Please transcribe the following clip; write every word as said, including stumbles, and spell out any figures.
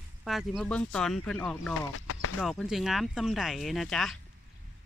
ป้าสิมาเบิ่งตอนเพิ่นออกดอก ดอกเพิ่นสิงามส่ำใดนะจ๊ะ